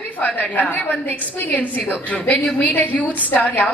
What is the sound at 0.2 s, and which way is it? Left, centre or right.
A woman's voice, left.